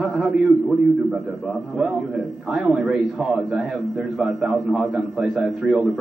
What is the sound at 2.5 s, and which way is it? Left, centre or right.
A man's voice, centre.